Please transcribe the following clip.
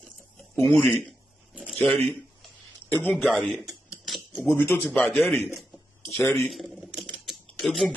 Òun rèé, ṣẹ́rí eégún gàrí, gbogbo ibi tó ti bàjẹ́ rèé, ṣẹ́rí eégún.